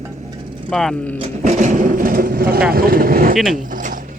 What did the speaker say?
บ้าน พระกลางทุ่งหมู่ที่1